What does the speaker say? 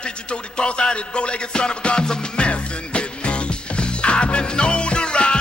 Pigeon-toed, cross-eyed, bow-legged son of a gun, messing with me. I've been known to ride.